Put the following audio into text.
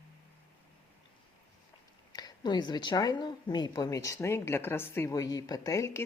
Ну і, звичайно, мій помічник для красивої петельки.